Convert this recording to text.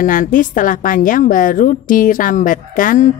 Nanti setelah panjang baru dirambatkan.